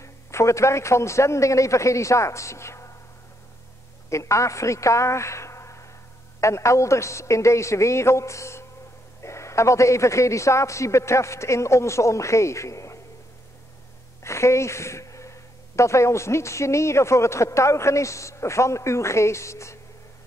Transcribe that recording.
Voor het werk van zending en evangelisatie. In Afrika en elders in deze wereld. En wat de evangelisatie betreft in onze omgeving. Geef dat wij ons niet generen voor het getuigenis van uw geest.